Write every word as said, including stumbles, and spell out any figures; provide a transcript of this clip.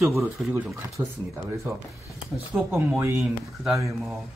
적으로 조직을 좀 갖췄습니다. 그래서 수도권 모임, 그 다음에 뭐.